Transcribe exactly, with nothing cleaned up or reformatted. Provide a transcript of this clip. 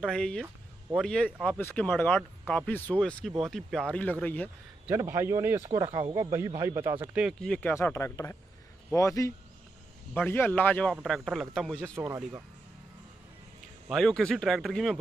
है ये। और ये आप इसके मडगार्ड काफ़ी सो इसकी बहुत ही प्यारी लग रही है। जिन भाइयों ने इसको रखा होगा वही भाई बता सकते हैं कि ये कैसा ट्रैक्टर है। बहुत ही बढ़िया लाजवाब ट्रैक्टर लगता मुझे सोनालिका। भाइयों किसी ट्रैक्टर की मैं।